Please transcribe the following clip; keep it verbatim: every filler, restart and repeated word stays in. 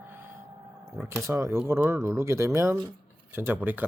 이렇게 해서 요거를 누르게 되면 전자 브레이크가.